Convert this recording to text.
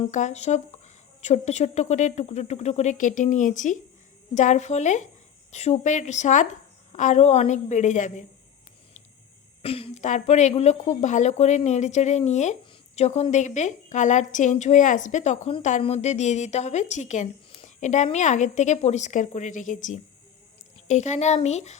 লঙ্কা সব ছোট্ট ছোট্ট করে টুকরো টুকরো করে কেটে নিয়েছি, যার ফলে স্যুপের স্বাদ আরও অনেক বেড়ে যাবে। তারপর এগুলো খুব ভালো করে নেড়ে চেড়ে নিয়ে যখন দেখবে কালার চেঞ্জ হয়ে আসবে, তখন তার মধ্যে দিয়ে দিতে হবে চিকেন। এটা আমি আগের থেকে পরিষ্কার করে রেখেছি। এখানে আমি